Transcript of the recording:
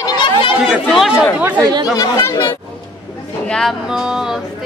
Chicas, chicas, chicas. Sigamos.